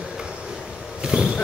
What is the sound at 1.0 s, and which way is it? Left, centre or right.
Vehicle, centre.